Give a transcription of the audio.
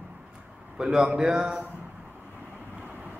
Peluang dia.